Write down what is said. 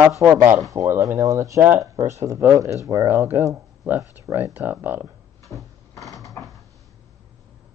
Top four, bottom four. Let me know in the chat. First with a vote is where I'll go. Left, right, top, bottom.